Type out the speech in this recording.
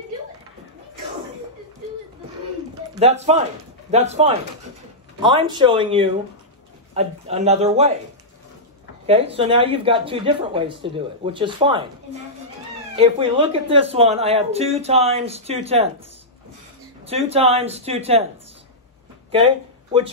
That's fine. That's fine. I'm showing you another way. Okay, so now you've got two different ways to do it, which is fine. If we look at this one, I have 2 times 2 tenths. 2 times 2 tenths. Okay, which